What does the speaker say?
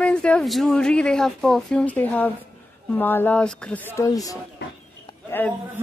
They have jewelry, they have perfumes, they have malas, crystals, everything.